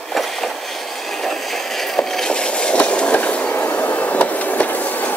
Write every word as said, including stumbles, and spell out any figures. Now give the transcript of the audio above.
(no speech)